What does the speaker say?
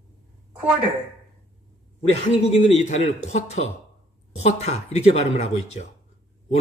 Quarter. 우리 한국인들은 이 단어를 quarter, quarter 이렇게 발음을 하고 있죠.